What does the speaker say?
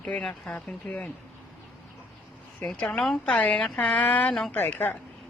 ด้วยนะคะเพื่อนๆ เสียงจากน้องไก่นะคะ น้องไก่ก็